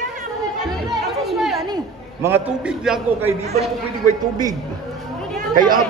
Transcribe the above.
Mga tubig na ako kay di ba ko pwede way tubig. Kay.